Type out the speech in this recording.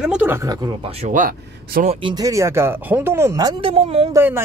もっと楽々の場所は、そのインテリアが本当の何でも問題ない。